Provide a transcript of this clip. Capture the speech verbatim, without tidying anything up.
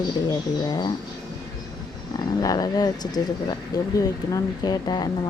கிடையாது இவ. அதனால் அழகாக வச்சுட்டு இருக்கிறா. எப்படி வைக்கணும்னு கேட்டால் இந்த.